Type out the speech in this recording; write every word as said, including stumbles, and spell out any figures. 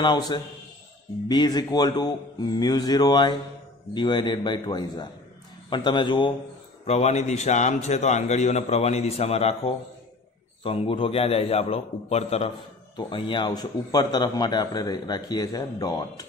આવશે B is equal to mu zero I divided by twice R. પણ તમે જુઓ, પ્રવાહની દિશા આમ છે, તો આંગળીઓને પ્રવાહની દિશામાં રાખો તો અંગૂઠો ક્યાં જાય છે આપણો? ઉપર તરફ. તો અહીંયા આવશે ઉપર તરફ, માટે આપણે રાખીએ છીએ ડોટ.